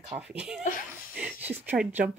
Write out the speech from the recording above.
Coffee. She's tried jumping.